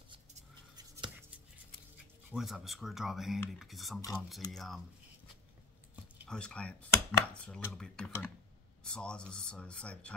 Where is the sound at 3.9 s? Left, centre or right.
Centre.